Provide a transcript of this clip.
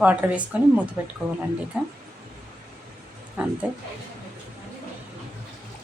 Water వేసుకొని మూత పెట్టుకోవాలండి. ఇక అంతే.